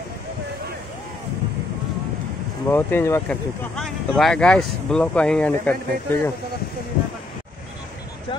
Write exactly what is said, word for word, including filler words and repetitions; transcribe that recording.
बहुत ही एंजॉय कर चुके हैं। तो भाई गाइस ब्लॉग को यहीं एंड करते हैं, ठीक है।